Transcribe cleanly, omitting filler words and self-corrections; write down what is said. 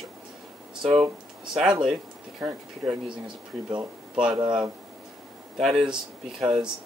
So, sadly, the current computer I'm using is a Prebuilt, but that is because